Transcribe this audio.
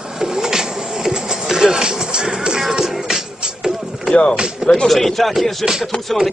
Yo, leć. Może i tak jest, że w szkatułce mam.